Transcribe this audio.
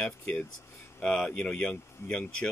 Have kids, you know, young children.